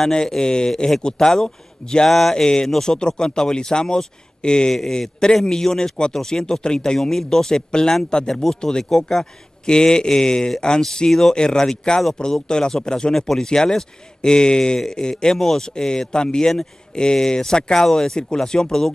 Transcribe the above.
Han ejecutado. Ya nosotros contabilizamos 3.431.012 plantas de arbustos de coca que han sido erradicados producto de las operaciones policiales. Hemos también sacado de circulación producto